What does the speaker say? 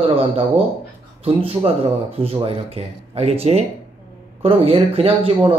들어간다고? 분수가 들어가는 거야. 분수가 이렇게. 알겠지? 그럼 얘를 그냥 집어넣으면.